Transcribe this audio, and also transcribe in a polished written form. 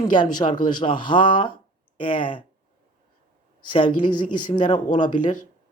Gelmiş arkadaşlar. H, E. Sevgilinizin isimleri olabilir.